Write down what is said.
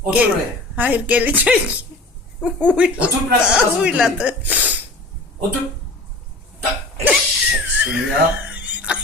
Otur oraya. Hayır, gelecek. Otur, bırak kafasını. Huyladı. Otur. Eşeksin ya.